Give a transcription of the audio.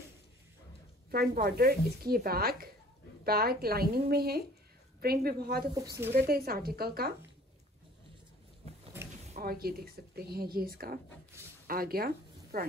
Front border इसकी ये back lining में है। प्रिंट भी बहुत खूबसूरत है इस आर्टिकल का। और ये देख सकते हैं, ये इसका आ गया फ्रंट।